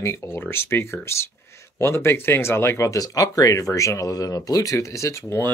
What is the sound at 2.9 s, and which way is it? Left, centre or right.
Speech, left.